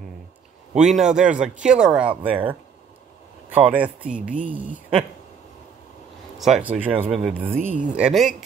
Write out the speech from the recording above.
We know there's a killer out there called STD, sexually transmitted disease, and it